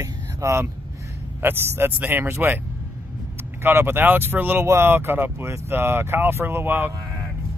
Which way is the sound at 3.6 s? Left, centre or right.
Right.